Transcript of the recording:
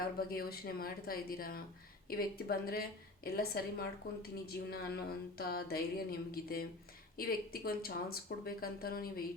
ಅವ್ರ ಬಗ್ಗೆ ಯೋಚನೆ ಮಾಡ್ತಾ ಇದ್ದೀರಾ. ಈ ವ್ಯಕ್ತಿ ಬಂದರೆ ಎಲ್ಲ ಸರಿ ಮಾಡ್ಕೊತೀನಿ ಜೀವನ ಅನ್ನೋವಂಥ ಧೈರ್ಯ ನಿಮಗಿದೆ. ಈ ವ್ಯಕ್ತಿಗೆ ಒಂದು ಚಾನ್ಸ್ ಕೊಡಬೇಕಂತನೂ ನೀವು ವೆಯ್ಟ್.